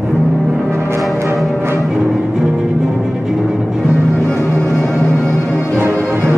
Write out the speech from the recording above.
(no speech)